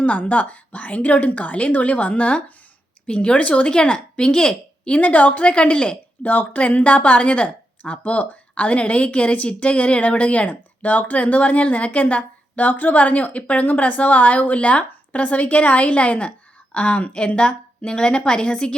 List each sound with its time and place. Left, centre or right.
0.0 s a woman's voice: left
3.7 s a woman's voice: left
4.9 s speech: left
6.5 s speech: left
12.6 s a woman's voice: left